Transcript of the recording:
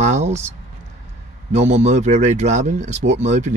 Miles. Normal mode for everyday driving, and sport mode for